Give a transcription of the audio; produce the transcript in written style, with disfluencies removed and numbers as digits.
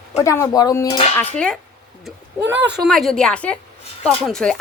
ওটা আমার বড় মেয়ে আসলে কোনো সময় যদি আসে তখন শোয়।